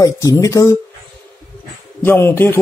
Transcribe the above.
94. Dòng tiêu thụ.